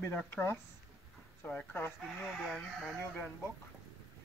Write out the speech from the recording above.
Bit of cross. So I crossed the Nubian, my Nubian buck.